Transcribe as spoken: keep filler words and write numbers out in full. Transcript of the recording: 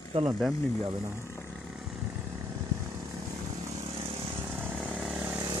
चलो डैम नहीं भी आवे ना।